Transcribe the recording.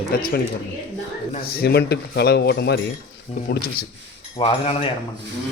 Touch பண்ணி பாருங்க. சிமெண்ட்டுக்கு கலவை ஓட்ட மாதிரி பிடிச்சிருச்சு. ஓ, அதனால தான் ஏற மாட்டேங்குது.